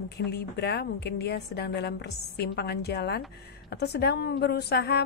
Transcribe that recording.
Mungkin Libra, mungkin dia sedang dalam persimpangan jalan atau sedang berusaha.